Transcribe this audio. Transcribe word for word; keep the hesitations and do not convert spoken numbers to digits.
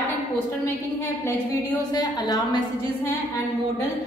And poster making है, pledge videos है, alarm messages हैं एंड मॉडल।